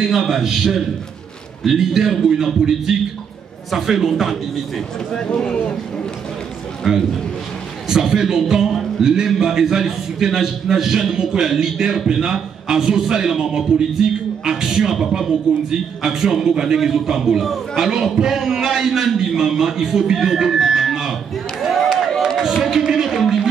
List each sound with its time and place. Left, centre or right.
0.1 s a man's voice: centre
5.1 s speech: centre
6.8 s a man's voice: centre
22.4 s a sound: centre